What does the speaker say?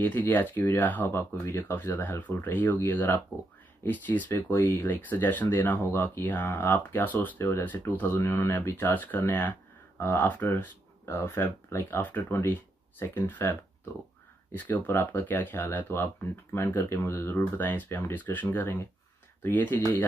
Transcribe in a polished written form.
ये थी जी आज की video. I hope आपको वीडियो काफ़ी ज़्यादा हेल्पफुल रही होगी। अगर आपको इस चीज़ पे कोई लाइक सजेशन देना होगा कि हाँ आप क्या सोचते हो, जैसे 2000 उन्होंने अभी चार्ज करने हैं after Feb, like after 22 Feb, तो इसके ऊपर आपका क्या ख्याल है, तो आप कमेंट करके मुझे ज़रूर बताएं, इस पर हम डिस्कशन करेंगे। तो ये थी जी।